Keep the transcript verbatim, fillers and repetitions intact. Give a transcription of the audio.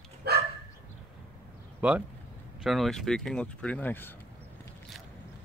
But generally speaking, looks pretty nice.